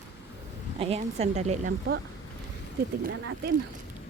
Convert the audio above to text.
Ayan, sandali lang po. Titignan natin.